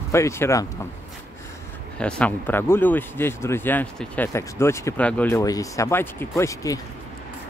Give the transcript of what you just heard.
По вечерам там я сам прогуливаюсь здесь, с друзьями встречаюсь, так с дочкой прогуливаюсь, здесь собачки, кошки.